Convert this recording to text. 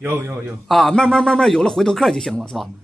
有有有。啊，慢慢慢慢有了回头客就行了，是吧？